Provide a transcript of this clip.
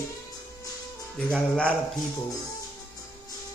They got a lot of people.